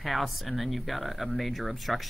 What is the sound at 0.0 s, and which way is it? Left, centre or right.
Speech, centre.